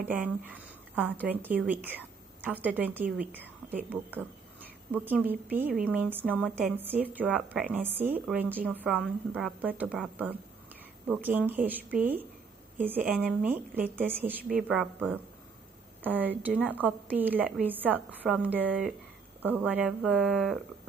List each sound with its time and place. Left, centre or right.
0.0 s a woman's voice: centre
16.5 s a woman's voice: centre
16.8 s speech: centre